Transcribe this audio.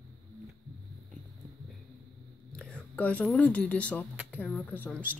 Guys, I'm gonna do this off camera because I'm